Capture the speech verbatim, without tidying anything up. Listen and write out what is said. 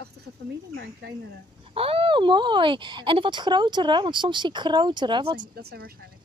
Achtige familie, maar een kleinere. Oh, mooi. En de wat grotere, want soms zie ik grotere. Wat... Dat zijn, dat zijn waarschijnlijk.